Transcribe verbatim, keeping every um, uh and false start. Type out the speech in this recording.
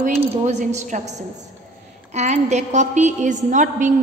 Those instructions and their copy is not being.